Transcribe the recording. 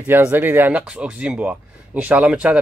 یان زەرێ یان نەقس ئۆکسجین بووە. ئینشاءاللە من چادە.